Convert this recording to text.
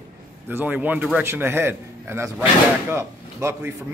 There's only one direction ahead, and that's right back up. Luckily for me,